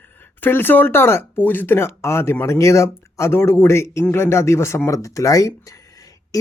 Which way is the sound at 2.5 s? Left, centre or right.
Left.